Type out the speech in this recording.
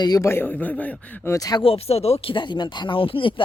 이거 봐요, 이거 봐요. 자구 없어도 기다리면 다 나옵니다.